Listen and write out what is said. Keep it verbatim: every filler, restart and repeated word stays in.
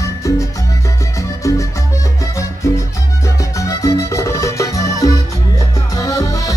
(no speech)